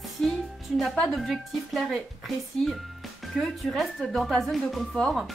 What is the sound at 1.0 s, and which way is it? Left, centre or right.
Speech, centre.